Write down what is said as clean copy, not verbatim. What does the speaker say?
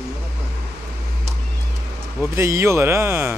O bir de yiyorlar ha.